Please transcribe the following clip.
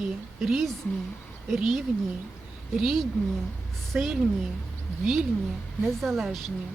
Різні, рівні, рідні, сильні, вільні, незалежні.